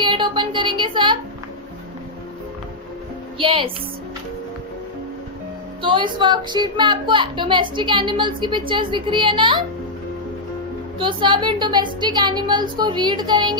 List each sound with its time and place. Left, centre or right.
0.0 s speech: centre
3.3 s a woman's voice: centre
5.8 s a woman's voice: centre
11.0 s a woman's voice: centre